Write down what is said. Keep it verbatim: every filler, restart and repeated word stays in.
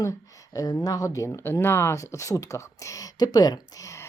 е, на годину, на, в сутках. Тепер.